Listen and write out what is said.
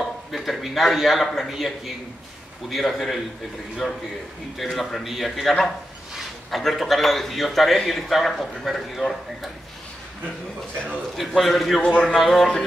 Determinar ya la planilla, quien pudiera ser el regidor que integre la planilla que ganó. Alberto Cárdenas decidió estar él y él está ahora como primer regidor en Jalisco. Después de haber sido gobernador,